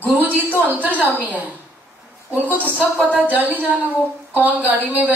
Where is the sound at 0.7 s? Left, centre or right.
Right.